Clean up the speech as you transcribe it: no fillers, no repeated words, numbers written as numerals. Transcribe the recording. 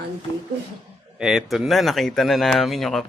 Eto na, nakita na namin yung